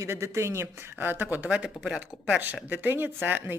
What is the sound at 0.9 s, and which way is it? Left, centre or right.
Speech, right.